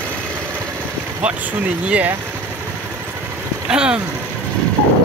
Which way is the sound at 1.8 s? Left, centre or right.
Centre.